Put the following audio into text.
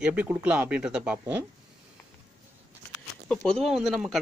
எப்படி கொடுக்கலாம் அப்படின்றத பார்ப்போம். இப்போ பொதுவாக வந்து நம்ம